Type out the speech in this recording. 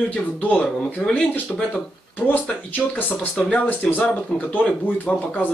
В долларовом эквиваленте, чтобы это просто и четко сопоставлялось с тем заработком, который будет вам показывать.